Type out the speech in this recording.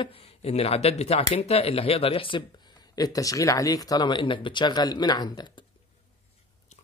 ان العداد بتاعك انت اللي هيقدر يحسب التشغيل عليك طالما انك بتشغل من عندك.